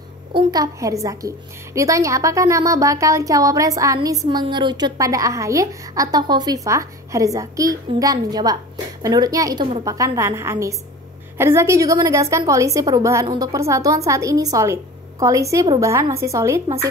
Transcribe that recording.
Ungkap Herzaky. Ditanya apakah nama bakal cawapres Anies mengerucut pada AHY atau Khofifah, Herzaky enggan menjawab. Menurutnya itu merupakan ranah Anies. Herzaky juga menegaskan koalisi perubahan untuk persatuan saat ini solid. Koalisi perubahan masih solid, masih